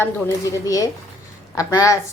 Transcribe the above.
ধনে জিরে দিয়ে। আপনারা।